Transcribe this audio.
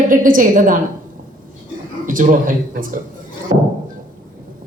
ഇട്ടിട്ട് ചെയ്തതാണ്. Bichu bro, hi, നമസ്കാരം.